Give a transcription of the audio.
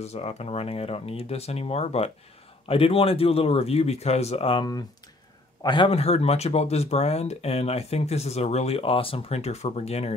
Is up and running. I don't need this anymore, but I did want to do a little review because I haven't heard much about this brand, and I think this is a really awesome printer for beginners.